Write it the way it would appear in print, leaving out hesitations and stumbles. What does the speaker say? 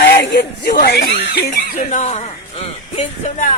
কিচ্ছু হয়নি, কিচ্ছু না, কিচ্ছু না।